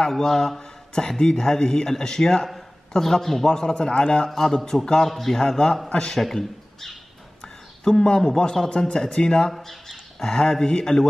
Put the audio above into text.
وتحديد هذه الأشياء. تضغط مباشرة على Add to Cart بهذا الشكل، ثم مباشرة تأتينا هذه.